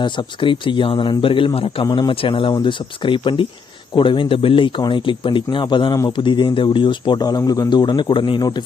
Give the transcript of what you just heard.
Subscribe செய்யாத நண்பர்கள் மறக்காமல் நம்ம சேனலை வந்து சப்ஸ்கிரைப் பண்ணி கூடவே இந்த பெல் ஐக்கானை கிளிக் பண்ணிக்கங்க. அப்போ தான் நம்ம புதிதே இந்த வீடியோஸ் போட்டாலும் உங்களுக்கு வந்து உடனுக்குடனே.